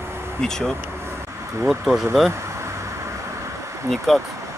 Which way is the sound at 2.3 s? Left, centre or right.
Right.